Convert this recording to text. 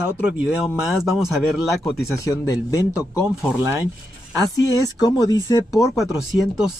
A otro video más, vamos a ver la cotización del Vento Comfortline. Así es como dice, por 400.